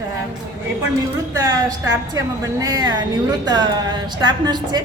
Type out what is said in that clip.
એ પણ નિવૃત્ત સ્ટાફ છે. અમે બંને નિવૃત્ત સ્ટાફ નર્સ છે.